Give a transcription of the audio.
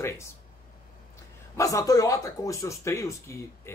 3. Mas na Toyota, com os seus trios que